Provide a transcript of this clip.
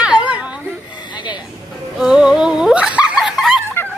Okay. Oh.